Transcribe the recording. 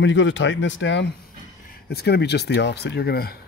When you go to tighten this down, it's going to be just the opposite. You're going to